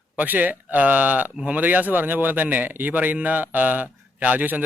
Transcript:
പക്ഷേ മുഹമ്മദ് റിയാസ് പറഞ്ഞ പോലെ തന്നെ ഈ പറയുന്ന രാജീവ് ചന്ദ്ര.